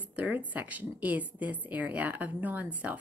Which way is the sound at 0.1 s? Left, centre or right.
Centre.